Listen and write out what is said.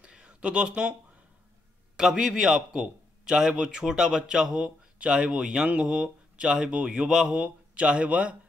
तो दोस्तों, कभी भी आपको, चाहे वो छोटा बच्चा हो, चाहे वो यंग हो, चाहे वो युवा हो, चाहे वह